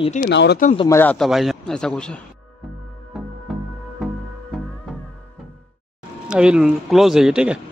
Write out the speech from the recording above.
ठीक है, नाव रहता ना तो मज़ा आता भाई, ऐसा कुछ है। अभी क्लोज है ये, ठीक है।